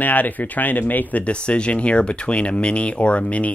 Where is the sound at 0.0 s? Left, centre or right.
Left.